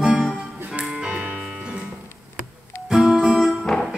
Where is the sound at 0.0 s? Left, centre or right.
Centre.